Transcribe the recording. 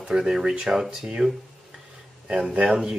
After they reach out to you, and then you